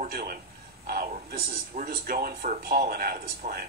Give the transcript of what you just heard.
We're doing. We're just going for pollen out of this plant.